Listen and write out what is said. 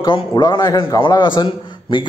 பக்கம் உலகநாயகன் கமலஹாசன் மிக